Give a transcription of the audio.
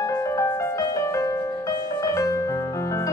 (no speech)